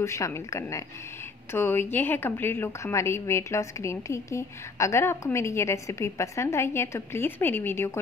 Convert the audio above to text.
शामिल करना है। तो ये है कंप्लीट लुक हमारी weight loss green tea की। अगर आपको मेरी ये रेसिपी पसंद आई है तो प्लीज़ मेरी वीडियो को।